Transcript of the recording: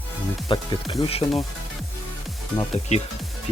Так підключено на таких.